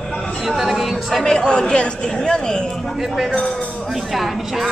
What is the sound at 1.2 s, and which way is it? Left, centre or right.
Speech, left.